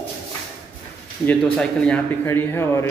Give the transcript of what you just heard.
ये दो साइकिल यहाँ पे खड़ी है और।